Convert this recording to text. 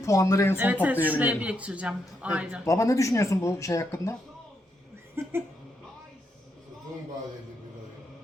Puanları en son Evet, şuraya toplayabilelim. biriktireceğim ayrı. Baba, ne düşünüyorsun bu şey hakkında? Uzun vadeli bir oyun.